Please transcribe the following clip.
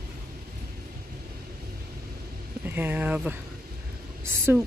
I have soup.